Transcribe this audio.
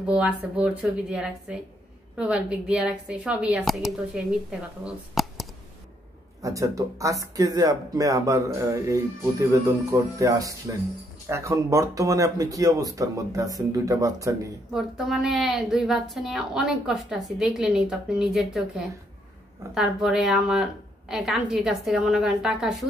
বউ আছে, বউর ছবি দিয়ে রাখছে, প্রোফাইল পিক দিয়ে রাখছে, সবই আছে, কিন্তু সে মিথ্যে কথা বলছে। আচ্ছা, তো আজকে যে আপনি আবার এই প্রতিবেদন করতে আসলেন, এখন বর্তমানে আপনি কি অবস্থার মধ্যে আছেন দুইটা বাচ্চা নিয়ে? বর্তমানে দুই বাচ্চা নিয়ে অনেক কষ্ট আছে, দেখলেনই তো আপনি নিজের চোখে। তারপরে আমার এক আন্টির কাছ থেকে মনে করেন টাকা সুদ।